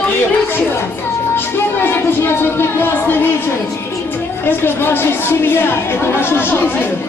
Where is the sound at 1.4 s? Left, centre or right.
Left.